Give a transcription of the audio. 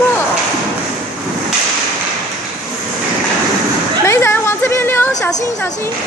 没人，往这边溜，小心小心。